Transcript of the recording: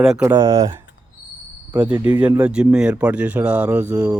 అక్కడ ప్రతి డివిజన్లో జిమ్ ఏర్పాటు చేశాడు. ఆ రోజు.